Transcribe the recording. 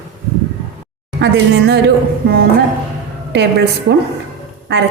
അതിൽ നിന്ന് ഒരു 3 ടേബിൾ സ്പൂൺ.